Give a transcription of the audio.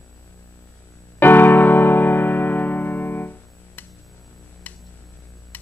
(no speech)